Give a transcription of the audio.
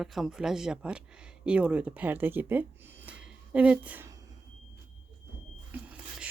Kamuflaj yapar. İyi oluyordu perde gibi. Evet.